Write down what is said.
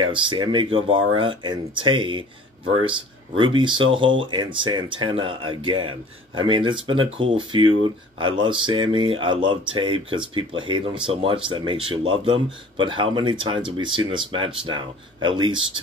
Have Sammy Guevara and Tay versus Ruby Soho and Santana again. I mean, it's been a cool feud. I love Sammy. I love Tay because people hate him so much that makes you love them. But how many times have we seen this match now? At least